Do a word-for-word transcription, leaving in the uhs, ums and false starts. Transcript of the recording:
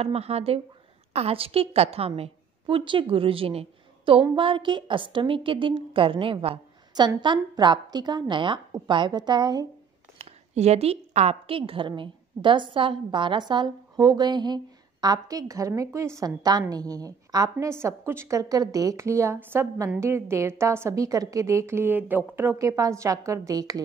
महादेव। आज की कथा में पूज्य गुरुजी ने सोमवार की अष्टमी के दिन करने वाला संतान प्राप्ति का नया उपाय बताया है। यदि आपके घर में दस साल बारह साल हो गए हैं, आपके घर में कोई संतान नहीं है, आपने सब कुछ कर कर देख लिया, सब मंदिर देवता सभी करके देख लिए, डॉक्टरों के पास जाकर देख लिया।